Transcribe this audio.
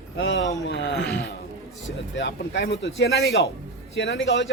ते आपण काय म्हणतो, शेनानी गाव, शेनानी गावाच्या.